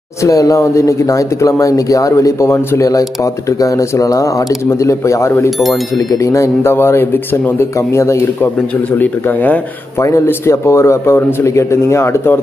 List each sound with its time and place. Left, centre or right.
0.2 s speech: left
2.8 s speech: left
6.7 s a man's voice: left
8.9 s speech: left
9.9 s speech: left